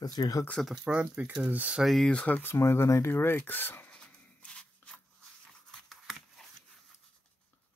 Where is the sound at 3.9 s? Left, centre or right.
Centre.